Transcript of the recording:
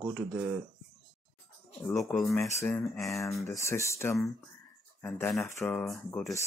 Go to the local machine and the system, and then after go to.